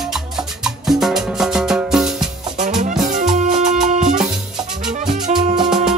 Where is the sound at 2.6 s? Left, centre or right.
Centre.